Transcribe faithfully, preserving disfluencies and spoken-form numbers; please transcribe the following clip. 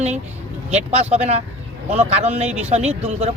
নেই, gate pass হবে না, কোনো কারণ নেই, বিষয় নেই, দুম করে।